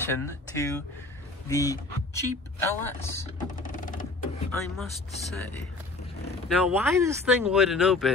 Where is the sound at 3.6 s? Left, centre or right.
Left.